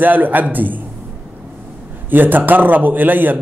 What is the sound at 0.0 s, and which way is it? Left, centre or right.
Speech, right.